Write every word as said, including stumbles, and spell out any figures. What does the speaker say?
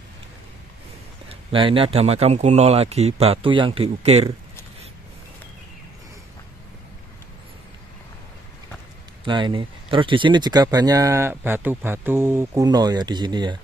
Nah, ini ada makam kuno lagi, batu yang diukir. Nah, ini terus di sini juga banyak batu-batu kuno ya di sini ya.